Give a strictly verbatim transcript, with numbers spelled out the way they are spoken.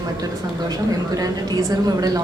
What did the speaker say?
മറ്റൊരു സന്തോഷം, എമ്പുരാന്റെ ടീസറും ഇവിടെ.